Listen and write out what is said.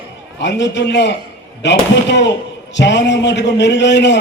అందుతున్న డబ్బుతో చాలా మటుకు మెరుగైన.